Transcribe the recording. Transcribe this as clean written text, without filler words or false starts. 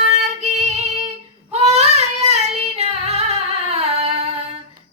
मार्गी होयलिना.